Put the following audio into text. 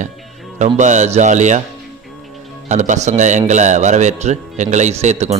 ரொம்ப ஜாலியாக அந்த பசங்க எங்களை வரவேற்று எங்களை சேர்த்து கொண்டு.